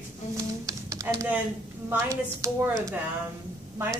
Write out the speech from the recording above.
Mm-hmm. And then minus 4 of them, minus